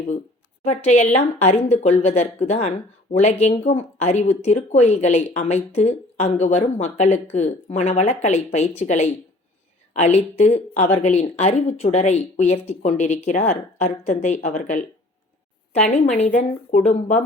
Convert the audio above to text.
இவற்றையெல்லாம் அறிந்து கொள்வதற்கு தான் உலகெங்கும் அறிவு திருக்கோயில்களை அமைத்து அங்கு வரும் மக்களுக்கு மனவளக்கலை பயிற்சிகளை அளித்து அவர்களின் அறிவு சுடரை உயர்த்தி கொண்டிருக்கிறார் அருட்தந்தை அவர்கள். தனி மனிதன், குடும்பம்.